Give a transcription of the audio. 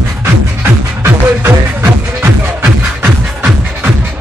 Dove sei Sabrina?